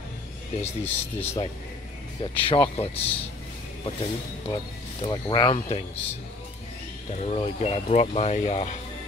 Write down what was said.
There's these like, they're chocolates, but they're like round things that are really good. I brought my